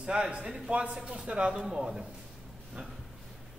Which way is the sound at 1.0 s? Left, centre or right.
Centre.